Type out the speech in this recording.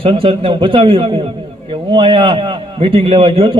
સંસદને હું બચાવી શકું કે હું અહીંયા મિટિંગ લેવા ગયો હતો.